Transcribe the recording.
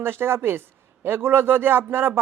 টাকা পিস। এগুলো যদি আপনারা।